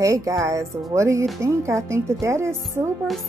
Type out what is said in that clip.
Hey guys, what do you think? I think that that is super,